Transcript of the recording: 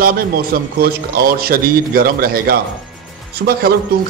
में मौसम खुश्क और शदीद गर्म रहेगा। सूबा खैबर।